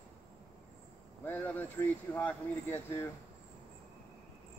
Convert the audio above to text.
Landed up in a tree too high for me to get to.